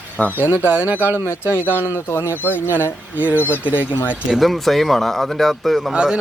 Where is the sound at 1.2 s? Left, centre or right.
Left.